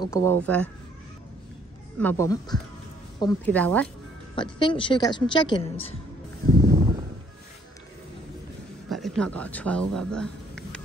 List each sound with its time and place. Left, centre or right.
0.0 s speech: centre
2.0 s a woman's voice: centre
4.4 s speech: centre
6.6 s a sound: centre
8.8 s a man's voice: centre